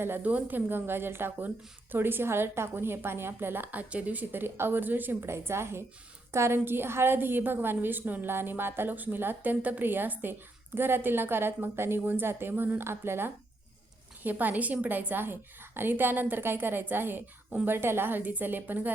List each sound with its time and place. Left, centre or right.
0.2 s a woman's voice: right